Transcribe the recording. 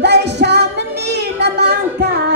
Deixa a menina mancar.